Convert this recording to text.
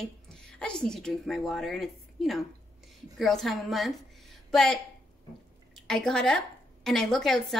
I just need to drink my water, and it's, you know, girl time a month. But I got up and I look outside.